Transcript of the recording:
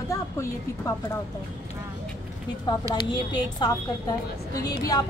पता है आपको ये पित्त पापड़ा होता है? पित्त पापड़ा ये पेट साफ करता है, तो ये भी आप।